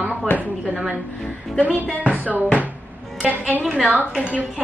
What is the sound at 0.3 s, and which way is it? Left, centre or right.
Speech, left.